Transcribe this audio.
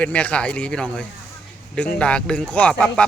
เป็นแม่ขายอีหลีพี่น้องเอ้ย ดึงดากดึงข้อปั๊บปั๊บ